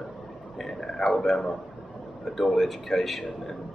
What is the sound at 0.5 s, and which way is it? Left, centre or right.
Speech, centre.